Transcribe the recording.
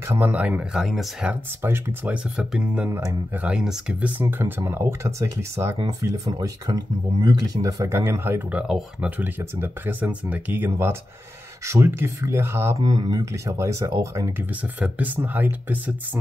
Kann man ein reines Herz beispielsweise verbinden, ein reines Gewissen könnte man auch tatsächlich sagen. Viele von euch könnten womöglich in der Vergangenheit oder auch natürlich jetzt in der Präsenz, in der Gegenwart Schuldgefühle haben, möglicherweise auch eine gewisse Verbissenheit besitzen.